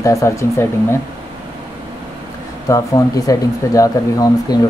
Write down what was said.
है searching setting में। तो आप फ़ोन की सेटिंग्स पे जाकर भी होम स्क्रीन।